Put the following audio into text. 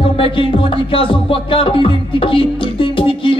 Com'è che in ogni caso qua cambi identikit, identici.